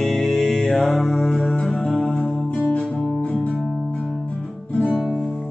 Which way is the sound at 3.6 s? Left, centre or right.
Centre.